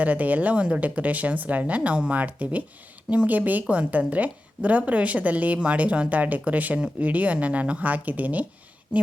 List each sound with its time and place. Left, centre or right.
0.0 s a woman's voice: right